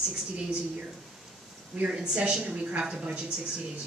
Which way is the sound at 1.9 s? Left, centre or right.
Centre.